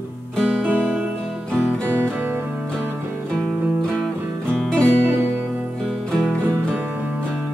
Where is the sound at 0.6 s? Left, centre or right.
Right.